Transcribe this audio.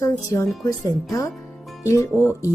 지원 콜센터 1525.